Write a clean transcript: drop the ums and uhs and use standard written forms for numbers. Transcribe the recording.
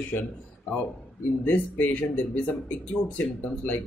Now, in this patient, there will be some acute symptoms like